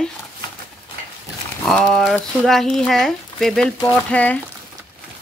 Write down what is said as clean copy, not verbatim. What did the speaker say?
और सुराही है, पेबल पॉट है।